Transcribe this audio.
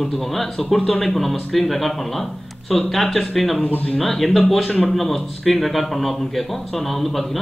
கொடுத்துக்கோங்க. ஸோ கொடுத்தோன்னே இப்போ நம்ம ஸ்க்ரீன் ரெக்கார்ட் பண்ணலாம். So capture screen அப்படின்னு கொடுத்தீங்கன்னா எந்த போர்ஷன் மட்டும் நம்ம ஸ்க்ரீன் ரெக்கார்ட் பண்ணோம் அப்படின்னு கேட்கும். ஸோ நான் வந்து பார்த்தீங்கன்னா